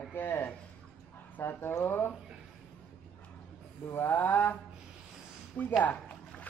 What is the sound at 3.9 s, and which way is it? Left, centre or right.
Mantra, left.